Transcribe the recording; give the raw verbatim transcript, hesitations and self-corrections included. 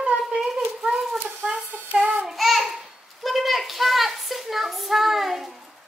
That baby playing with a plastic bag. Look at that cat sitting outside.